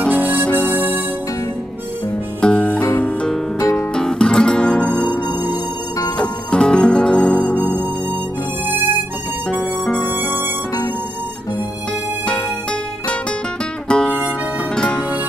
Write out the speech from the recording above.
(no speech)